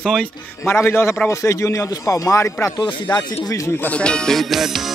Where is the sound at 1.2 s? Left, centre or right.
Left.